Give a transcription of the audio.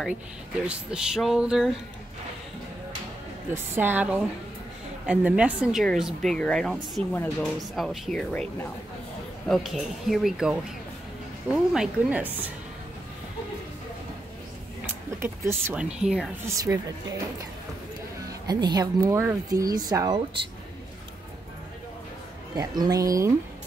There's the shoulder, the saddle, and the messenger is bigger. I don't see one of those out here right now. Okay, here we go. Oh my goodness. Look at this one here, this rivet bag. And they have more of these out. That lane.